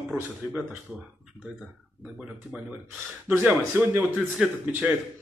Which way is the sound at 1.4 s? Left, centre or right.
Centre.